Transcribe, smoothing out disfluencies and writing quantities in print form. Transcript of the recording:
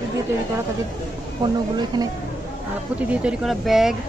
দিয়ে তৈরি করা তাদের পণ্যগুলো এখানে, পুঁতি দিয়ে তৈরি করা ব্যাগ।